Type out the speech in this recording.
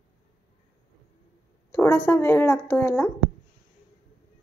थोडासा वेळ लागतो याला.